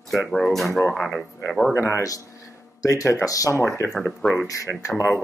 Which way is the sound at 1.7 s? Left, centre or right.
Left.